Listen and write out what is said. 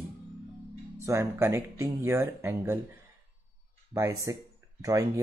So I am connecting here angle bisect, drawing here.